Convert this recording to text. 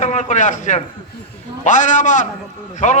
করে আসছেন। বাইরে আমার।